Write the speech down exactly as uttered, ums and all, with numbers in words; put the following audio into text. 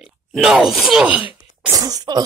No!